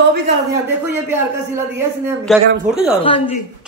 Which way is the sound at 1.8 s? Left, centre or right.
Centre.